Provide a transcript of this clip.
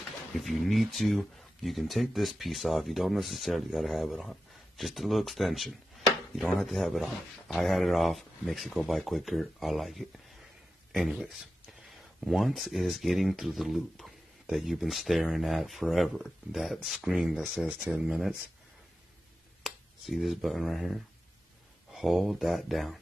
If you need to, you can take this piece off. You don't necessarily got to have it on. Just a little extension. You don't have to have it on. I had it off. Makes it go by quicker. I like it. Anyways, once it is getting through the loop that you've been staring at forever, that screen that says 10 minutes, see this button right here? Hold that down.